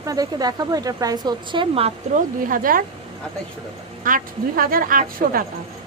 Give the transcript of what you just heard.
আপনাদেরকে দেখাবো, এটার প্রাইস হচ্ছে মাত্র 2800 টাকা। 2800 টাকা।